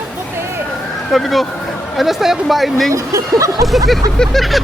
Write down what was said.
Sabi ko, ano tayo kumain, Ning?